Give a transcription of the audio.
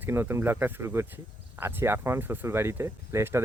আজকে নতুন ব্লগটা শুরু করছি। আছি এখন শ্বশুর বাড়িতে। প্লেসটা।